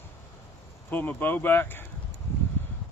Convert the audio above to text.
Pull my bow back.